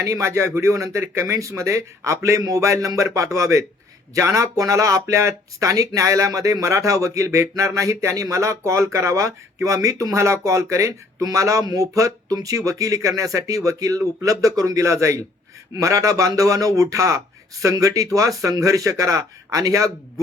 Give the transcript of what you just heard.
आणि माझ्या व्हिडिओ नंतर कमेंट्समध्ये आपले मोबाईल नंबर पाठवावेत. ज्यांना कोणाला आपल्या स्थानिक न्यायालयामध्ये मराठा वकील भेटणार नाही, त्यांनी मला कॉल करावा किंवा मी तुम्हाला कॉल करेन. तुम्हाला मोफत तुमची वकिली करण्यासाठी वकील उपलब्ध करून दिला जाईल. मराठा बांधवांनो, उठा, संघटित व्हा, संघर्ष करा आणि ह्या.